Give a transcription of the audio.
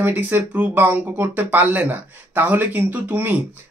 ম্যাথমেটিক্সের proof বা অঙ্ক করতে পারলে না, তাহলে কিন্তু তুমি